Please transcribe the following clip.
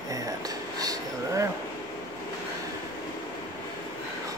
And CLR.